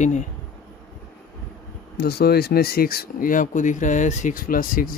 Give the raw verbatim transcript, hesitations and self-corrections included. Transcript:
है। दोस्तों इसमें सिक्स, ये आपको दिख रहा है six plus six.